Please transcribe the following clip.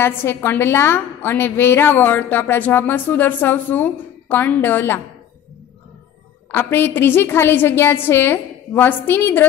છે કંડલા અને વેરાવળ. તો આપણા જવાબમાં શું દર્શાવશું? કંડલા. આપણી ત્રીજી ખાલી જગ્યા છે વસ્તીની.